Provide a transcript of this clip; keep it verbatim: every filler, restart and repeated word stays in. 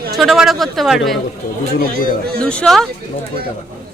ছোট বড় করতে পারবে। দুশো নব্বই টাকা। দুশো নব্বই টাকা।